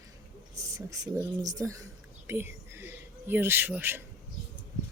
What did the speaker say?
Saksılarımızda bir yarış var.